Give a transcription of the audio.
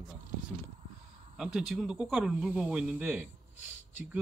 있습니다. 아무튼 지금도 꽃가루를 물고 오고 있는데 지금.